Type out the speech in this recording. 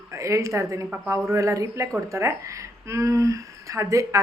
ಹೇಳ್ತಾ ಇರ್ತೀನಿ. ಪಾಪ ಅವರು ಎಲ್ಲ ರಿಪ್ಲೈ ಕೊಡ್ತಾರೆ. ಅದೇ.